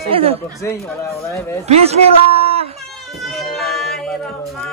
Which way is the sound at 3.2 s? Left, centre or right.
Centre.